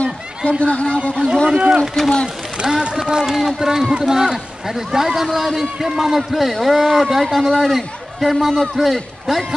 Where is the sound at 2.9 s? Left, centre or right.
Centre.